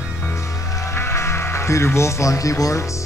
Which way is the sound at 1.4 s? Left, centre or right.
Left.